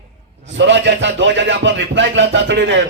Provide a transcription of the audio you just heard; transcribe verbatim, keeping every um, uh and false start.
स्वराज्याचा ध्वज आणि आपण रिप्लाय करा तातडीने.